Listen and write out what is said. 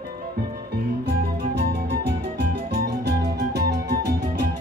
(no speech)